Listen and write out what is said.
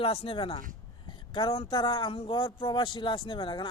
লাশ নেবে না, কারণ তারা আমগর প্রবাসী লাশ নেবে না, কারণ।